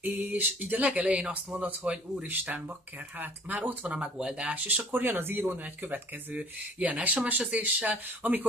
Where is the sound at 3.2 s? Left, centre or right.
Right.